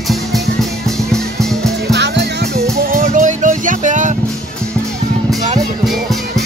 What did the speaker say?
Chị vào đây có đủ bộ đôi dép rồi. Vào đây đủ bộ.